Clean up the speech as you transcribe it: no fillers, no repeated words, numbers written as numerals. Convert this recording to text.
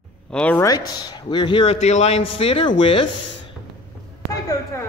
All right, we're here at the Alliance Theater with Taiko.